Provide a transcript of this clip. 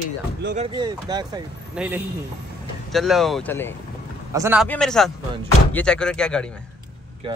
Blogger की back side. नहीं नहीं, चलो चलें। हसन आप ही हैं मेरे साथ? हाँ जी। ये चेक करो क्या गाड़ी में। क्या?